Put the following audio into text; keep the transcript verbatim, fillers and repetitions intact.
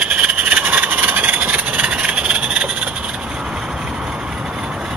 (no speech)